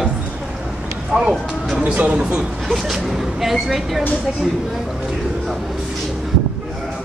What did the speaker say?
Hello. Don't miss out on the food. Yeah, it's right there on the second floor.